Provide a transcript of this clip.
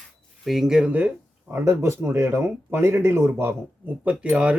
இப்போ இங்கேருந்து அண்டர் பஸ்னுடைய இடம் 12இல் ஒரு பாகம் 36.